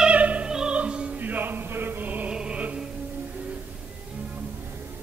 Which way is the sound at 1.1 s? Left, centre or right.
Right.